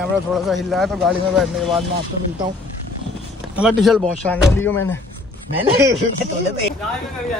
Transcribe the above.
Camera थोड़ा सा हिल रहा है तो गाड़ी में बैठने के बाद मैं आपसे मिलता हूँ। टी शर्ट बहुत शानदार ली हूँ मैंने।